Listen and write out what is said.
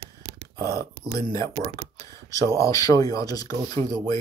Lin network. So I'll show you, I'll just go through the way.